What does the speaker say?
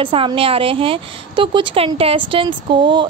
सामने आ रहे हैं, तो कुछ कंटेस्टेंट्स को।